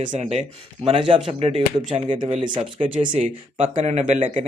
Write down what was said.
చేస్తారంటే మన jobs update YouTube ఛానల్కి అయితే వెళ్ళి సబ్స్క్రైబ్ చేసి పక్కనే ఉన్న బెల్ ఐకాన్.